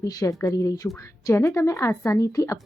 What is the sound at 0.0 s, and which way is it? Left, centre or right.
Speech, left.